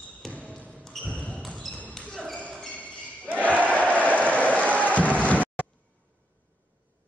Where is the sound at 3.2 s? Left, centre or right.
Right.